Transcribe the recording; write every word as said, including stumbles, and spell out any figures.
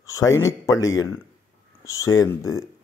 சைனிக் பள்ளியில் சேர்ந்து.